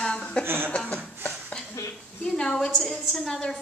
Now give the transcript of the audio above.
You know, it's another